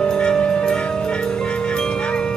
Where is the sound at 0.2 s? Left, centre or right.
Centre.